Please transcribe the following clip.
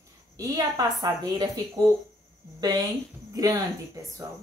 E a passadeira ficou bem grande, pessoal.